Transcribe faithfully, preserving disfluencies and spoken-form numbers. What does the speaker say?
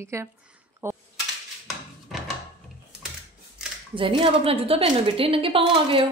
ठीक है। जैनी आप अपना जूता पहनो बेटे, नंगे पाँव आ गए हो।